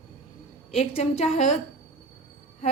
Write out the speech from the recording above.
1 चमचा हळद.